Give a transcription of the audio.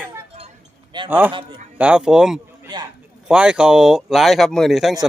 เอาครับผม ควายเขาหลายครับมื้อนี้ทั้งส